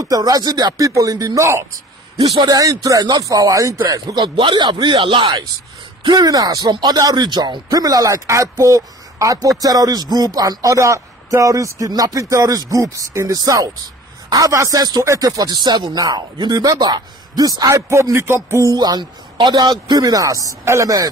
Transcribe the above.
Terrorizing their people in the north is for their interest, not for our interest. Because Buhari have realized criminals from other regions, criminals like IPO terrorist group and other terrorist, kidnapping terrorist groups in the south, have access to AK-47 now. You remember this IPOB Nikompu and other criminals elements.